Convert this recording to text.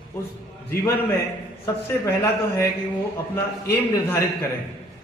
उस जीवन में सबसे पहला तो है कि वो अपना एम निर्धारित करें।